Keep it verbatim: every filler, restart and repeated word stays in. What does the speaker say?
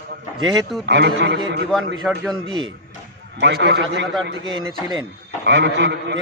যেহেতু তিনি নিজের জীবন বিসর্জন দিয়ে দেশকে স্বাধীনতার দিকে এনেছিলেন।